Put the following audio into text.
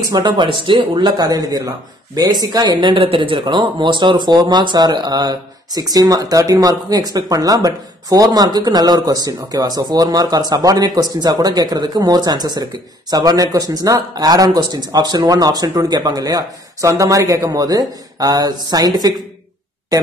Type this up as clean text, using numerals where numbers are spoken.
மட்டும் படிச்சுட்டு உள்ள கதை எழுதிடலாம். பேசிக்கா என்னன்றது தெரிஞ்சிருக்கணும். மோஸ்டா ஒரு 4 மார்க்ஸ் ஆர் 16 13 மார்க்குக்கும் எக்ஸ்பெக்ட் பண்ணலாம். பட் 4 மார்க்குக்கு நல்ல ஒரு கொஸ்டின், ஓகேவா? So 4 mark R subordinate கொஸ்டின்ஸா கூட கேட்கறதுக்கு மோர் சான்சஸ் இருக்கு. Subordinate கொஸ்டின்ஸ்னா add on questions, option 1 option 2ன்னு கேட்பாங்க இல்லையா? ஸோ அந்த மாதிரி கேட்கும் போது சயின்டிபிக்.